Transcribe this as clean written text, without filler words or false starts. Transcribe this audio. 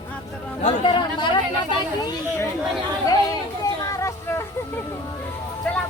भारत माता की जय, जय महाराष्ट्र. चला.